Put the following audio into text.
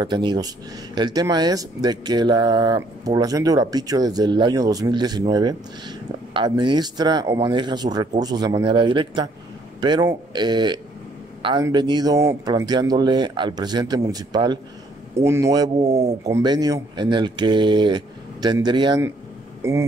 Retenidos. El tema es de que la población de Urapicho desde el año 2019 administra o maneja sus recursos de manera directa, pero han venido planteándole al presidente municipal un nuevo convenio en el que tendrían un